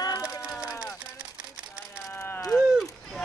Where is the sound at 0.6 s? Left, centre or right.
Left.